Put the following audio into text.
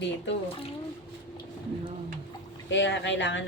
Dito. Kaya kailangan.